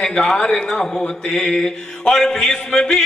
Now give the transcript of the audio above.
गुनहगार न होते। और भीष्म भी।